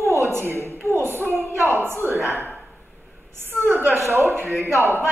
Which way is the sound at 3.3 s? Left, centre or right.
Right.